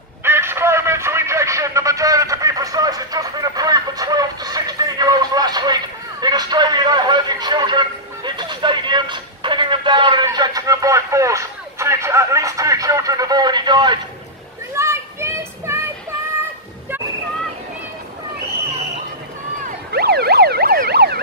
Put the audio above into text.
The experimental injection, the Moderna to be precise, has just been approved for 12 to 16-year-olds last week. In Australia, they're herding children into stadiums, pinning them down and injecting them by force. At least two children have already died. The Light newspaper! The Light newspaper!